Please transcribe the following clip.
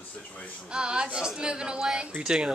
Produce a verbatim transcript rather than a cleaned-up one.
Uh, I'm just moving away. Are you taking a